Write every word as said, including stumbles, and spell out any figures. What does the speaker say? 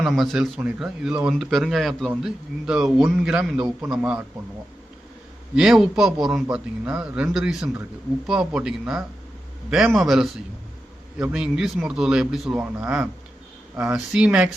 நம்ம சேல்ஸ் பண்ணிட்டோம். இதில் வந்து பெருங்காயத்தில் வந்து இந்த ஒன் கிராம் இந்த உப்பு நம்ம ஆட் பண்ணுவோம். ஏன் உப்பாக போடுறோம்னு பார்த்தீங்கன்னா ரெண்டு ரீசன் இருக்குது. உப்பாக போட்டிங்கன்னா வேகமாக வேலை செய்யும். எப்படி இங்கிலீஷ் மருத்துவத்தில் எப்படி சொல்லுவாங்கன்னா, சிமேக்ஸ்.